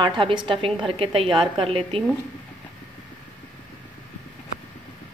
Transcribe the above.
पराठा भी स्टफिंग भर के तैयार कर लेती हूँ।